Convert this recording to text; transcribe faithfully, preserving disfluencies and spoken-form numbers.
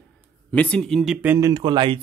Machine इन्डिपेन्डेन्टको लागि।